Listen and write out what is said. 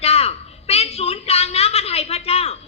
เจ้า เป็นศูนย์กลางน้ำพระทัยพระเจ้า